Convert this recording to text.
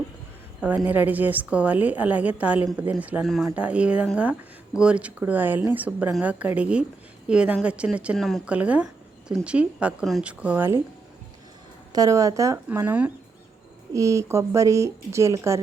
అవన్నీ రెడీ చేసుకోవాలి. అలాగే తాలింపు దినుసులు అన్నమాట. ఈ విధంగా గోరు చిక్కుడుకాయల్ని శుభ్రంగా కడిగి ఈ విధంగా చిన్న చిన్న ముక్కలుగా తుంచి పక్కన ఉంచుకోవాలి. తరువాత మనం ఈ కొబ్బరి జీలకర్ర.